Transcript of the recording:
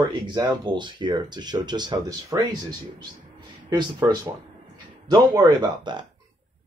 Examples here to show just how this phrase is used. Here's the first one. Don't worry about that.